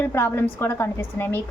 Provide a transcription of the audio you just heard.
Problems కూడా కనిపిస్తున్నాయి. మీకు.